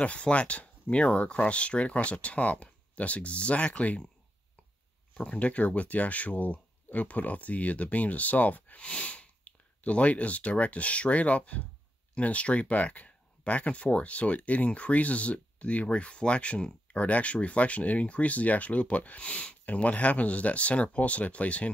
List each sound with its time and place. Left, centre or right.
0.0 s speech: left
5.1 s speech: left
8.7 s speech: left